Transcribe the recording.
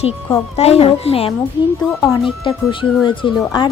শিক্ষক, তাই হোক ম্যামও কিন্তু অনেকটা খুশি হয়েছিল। আর